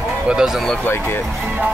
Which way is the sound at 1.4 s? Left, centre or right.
Right.